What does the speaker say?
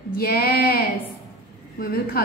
Yes, we will